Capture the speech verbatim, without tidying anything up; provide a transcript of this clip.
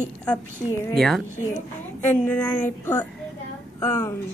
Up here, right Yeah. here. And then I put um.